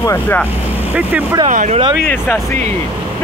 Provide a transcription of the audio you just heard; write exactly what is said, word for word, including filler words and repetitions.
Muestra. Es temprano, la vida es así.